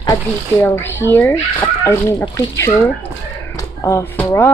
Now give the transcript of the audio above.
A detail here, I mean a picture of.